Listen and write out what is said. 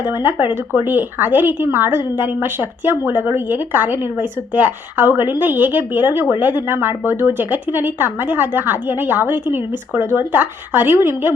ಆಶೀರ್ವಾದವನ್ನು ಪಡೆದುಕೊಳ್ಳಿ. ಅದೇ ರೀತಿ ಮಾಡೋದ್ರಿಂದ ನಿಮ್ಮ ಶಕ್ತಿಯ ಮೂಲಗಳು ಹೇಗೆ ಕಾರ್ಯನಿರ್ವಹಿಸುತ್ತೆ, ಅವುಗಳಿಂದ ಹೇಗೆ ಬೇರೆಯವ್ರಿಗೆ ಒಳ್ಳೆಯದನ್ನು ಮಾಡ್ಬೋದು, ಜಗತ್ತಿನಲ್ಲಿ ತಮ್ಮದೇ ಆದ ಹಾದಿಯನ್ನು ಯಾವ ರೀತಿ ನಿರ್ಮಿಸ್ಕೊಳ್ಳೋದು ಅಂತ ಅರಿವು ನಿಮಗೆ.